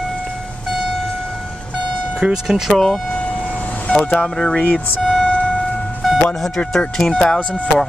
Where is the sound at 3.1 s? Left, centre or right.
Left.